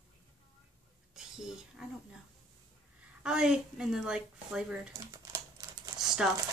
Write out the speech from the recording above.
Tea. I don't know. I'm into like flavored stuff.